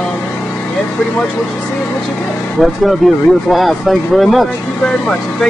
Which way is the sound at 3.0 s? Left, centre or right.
Centre.